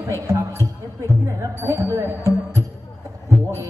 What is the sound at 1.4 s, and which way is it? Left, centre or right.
Music, right.